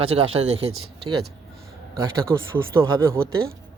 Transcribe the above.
কাছে গাছটা রেখেছি, ঠিক আছে। গাছটা খুব সুস্থভাবে হতে।